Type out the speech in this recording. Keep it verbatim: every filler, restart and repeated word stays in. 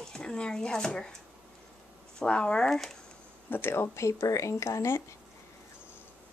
And there you have your flower with the old paper ink on it.